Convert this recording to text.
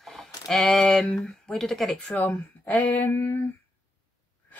Where did I get it from?